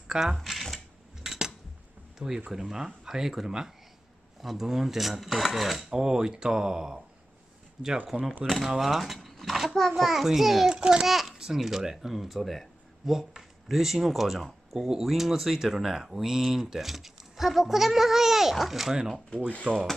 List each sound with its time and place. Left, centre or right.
0.1 s speech: centre
0.4 s a sound: centre
1.2 s cutlery: centre
2.1 s speech: centre
5.9 s speech: centre
8.1 s a child's voice: centre
10.7 s a child's voice: centre
11.1 s a child's voice: centre
13.1 s speech: centre
19.7 s a child's voice: right